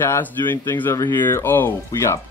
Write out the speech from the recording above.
Cass doing things over here. Oh, we got